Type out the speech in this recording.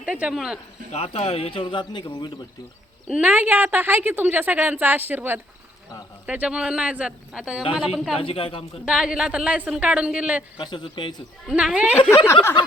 त्याच्यामुळं. तर आता याच्यावर जात नाही का मग वीटभट्टीवर? नाही की आता हाय की तुमच्या सगळ्यांचा आशीर्वाद. हा हा त्याच्यामुळं नाही जात आता. मला पण काम. दाजी काय काम करत? दाजीला आता लायसन काढून गेलं. कशाचं प्यायचं? नाही.